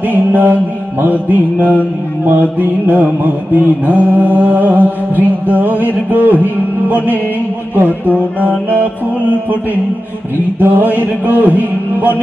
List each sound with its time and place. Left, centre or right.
0.0 s mantra: right
10.6 s mantra: right